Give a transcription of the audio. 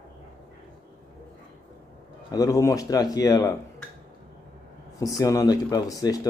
Agora eu vou mostrar aqui ela funcionando aqui para vocês.